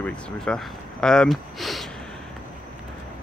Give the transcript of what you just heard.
Weeks, to be fair.